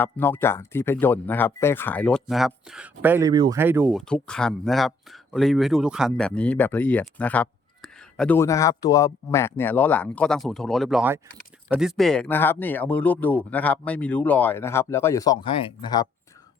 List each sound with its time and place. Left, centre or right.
0.0 s speech: centre